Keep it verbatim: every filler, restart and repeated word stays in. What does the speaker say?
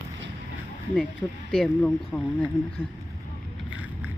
แผนกชุดเตรียมลงของแล้วนะคะ